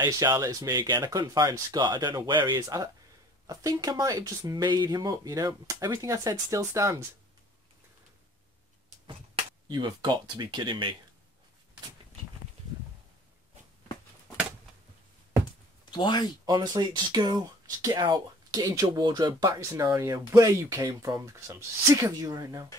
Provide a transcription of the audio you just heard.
Hey Charlotte, it's me again. I couldn't find Scott. I don't know where he is. I think I might have just made him up, you know? Everything I said still stands. You have got to be kidding me. Why? Honestly, just go. Just get out. Get into your wardrobe, back to Narnia, where you came from, because I'm sick of you right now.